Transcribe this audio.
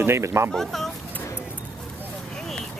His name is Mambo. Hey.